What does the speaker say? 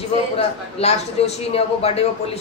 ଯିବ ପୁରା ଲାଷ୍ଟ ଯୋଉ ସିନ୍ ହବ, ବାଡ଼େଇବ ପୋଲିସ।